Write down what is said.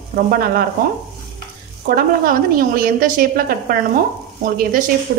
ரொம்ப நல்லாயிருக்கும். குடமிளகா வந்து நீங்கள் உங்களுக்கு எந்த ஷேப்பில் கட் பண்ணணுமோ, உங்களுக்கு எந்த ஷேப்.